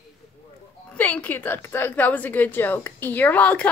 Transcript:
Thank you, Duck Duck. That was a good joke. You're welcome.